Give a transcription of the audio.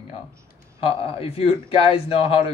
If you guys know how to